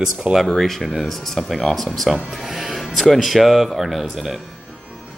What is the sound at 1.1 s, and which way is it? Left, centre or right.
Speech, centre.